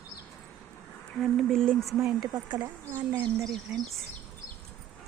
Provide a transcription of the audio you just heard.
ఇవన్నీ బిల్డింగ్స్ మా ఇంటి పక్కల వాళ్ళే అందరి ఫ్రెండ్స్.